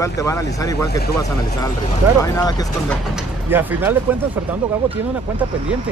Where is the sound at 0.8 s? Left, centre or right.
Left.